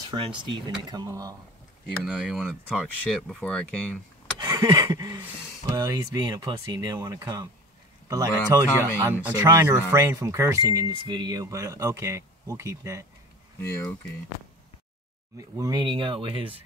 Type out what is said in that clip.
Friend Steven to come along. Even though he wanted to talk shit before I came. Well, he's being a pussy and didn't want to come. But like I told you, I'm trying to refrain from cursing in this video, but okay, we'll keep that. Yeah, okay. We're meeting up with his